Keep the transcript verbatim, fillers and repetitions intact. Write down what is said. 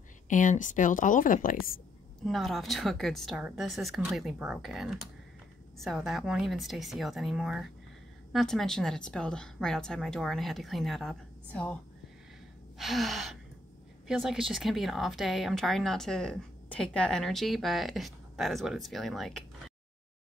and spilled all over the place. Not off to a good start. This is completely broken. So that won't even stay sealed anymore. Not to mention that it spilled right outside my door and I had to clean that up. So feels like it's just gonna be an off day. I'm trying not to take that energy, but that is what it's feeling like.